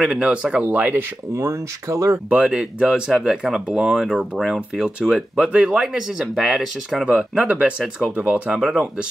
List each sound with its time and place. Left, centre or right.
0.0 s speech: centre
0.7 s speech: right
1.3 s speech: right
2.3 s speech: centre
7.3 s speech: right